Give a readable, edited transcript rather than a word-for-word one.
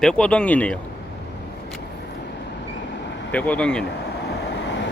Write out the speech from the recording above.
백오동이네요. 백오동이네.